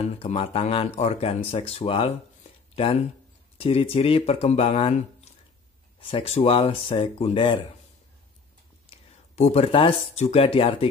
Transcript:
Kematangan organ seksual dan ciri-ciri perkembangan seksual sekunder. Pubertas juga diartikan